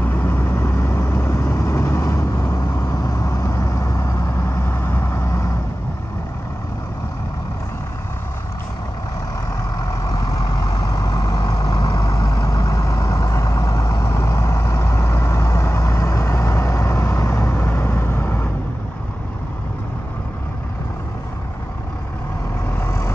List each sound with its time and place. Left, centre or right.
0.0 s vehicle: left
9.8 s vehicle: left
22.8 s vehicle: left